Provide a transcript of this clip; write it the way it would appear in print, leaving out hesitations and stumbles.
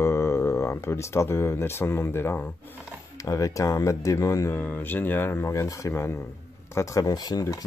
Un peu l'histoire de Nelson Mandela, hein, avec un Matt Damon génial, Morgan Freeman. Très très bon film de.